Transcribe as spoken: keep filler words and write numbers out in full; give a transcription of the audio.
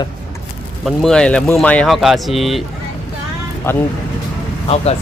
มันเมื่อยแล้วมือใหม่เฮาก็สิ อัน เฮาก็